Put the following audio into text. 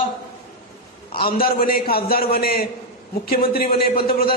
आमदार बने, खासदार बने, मुख्यमंत्री बने, पंतप्रधान.